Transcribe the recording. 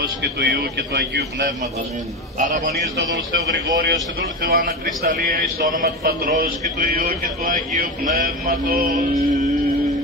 Και του Υιού και του Αγίου Πνεύματος. Αρραβωνίζεται ο δούλος Θεού Γρηγόριος, η δούλη Θεού Άννα Κρυσταλλία, εις το όνομα του Πατρός και του Υιού και του Αγίου Πνεύματος.